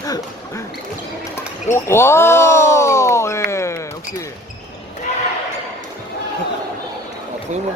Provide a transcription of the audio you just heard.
오, 와, 예, 역시.